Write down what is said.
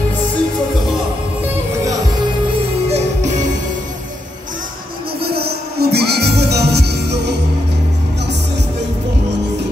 Sing from your heart, like that. Hey. I don't know what I will be without you, Lord. Now since day one, you.